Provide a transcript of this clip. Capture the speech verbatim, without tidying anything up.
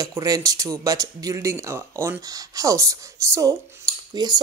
Kurent too, but building our own house. So we are so.